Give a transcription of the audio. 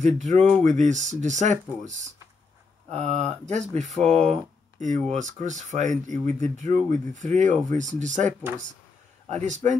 Withdrew with his disciples. Just before he was crucified, he withdrew with three of his disciples, and he spent